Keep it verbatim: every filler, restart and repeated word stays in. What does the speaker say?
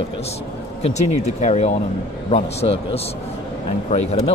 Circus, continued to carry on and run a circus, and Craig had a